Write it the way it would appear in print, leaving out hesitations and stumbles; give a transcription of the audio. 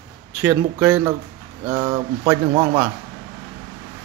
ឈានមុខគេនៅភ្នំពេញហ្នឹងហ្មងបាទ។